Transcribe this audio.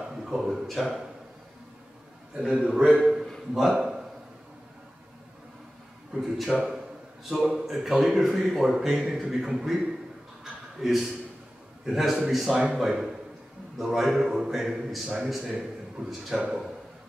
You call it chap. And then the red mud, put your chap. So a calligraphy or a painting to be complete is, it has to be signed by the writer or painter. He signed his name and put his chap on.